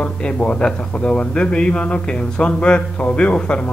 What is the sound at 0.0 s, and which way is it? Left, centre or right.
Speech, left.